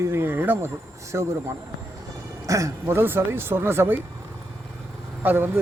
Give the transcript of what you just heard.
இடம் அது சிவபெருமான். முதல் சபை சொர்ண சபை. அது வந்து.